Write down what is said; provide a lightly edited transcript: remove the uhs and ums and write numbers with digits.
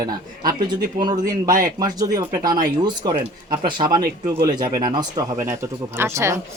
না। আপনি যদি 15 দিন বা 1 মাস যদি আপনি টানা ইউজ করেন, আপনার সাবান একটু গলে যাবে না, নষ্ট হবে না, এতটুকু ভালো সাবান।